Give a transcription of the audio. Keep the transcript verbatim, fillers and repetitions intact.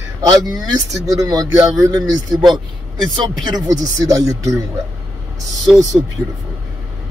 I've missed you, Igbudu Monkey. I've really missed you, but it's so beautiful to see that you're doing well. So, so beautiful.